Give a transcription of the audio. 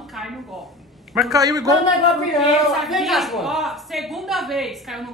Cai no golpe. Mas caiu igual. Não é golpe não. Vem cá, ó, segunda vez caiu no